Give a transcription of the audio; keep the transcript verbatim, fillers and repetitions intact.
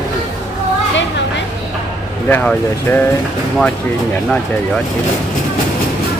Để họ giờ sẽ mua chi nhẹ nó sẽ gió chi.